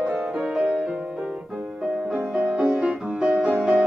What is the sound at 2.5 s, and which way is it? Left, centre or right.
Music, centre.